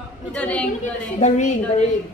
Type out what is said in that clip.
The Ring, The Ring. The Ring, The Ring.